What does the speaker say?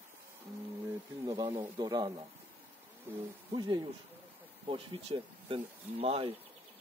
Pilnowano do rana. Później już po świcie ten maj.